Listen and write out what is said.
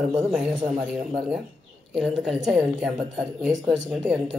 வரும்போது மைனஸாக மாறிடும். பாருங்கள், இதுலேருந்து கழிச்சா 256. Y square equal to 200.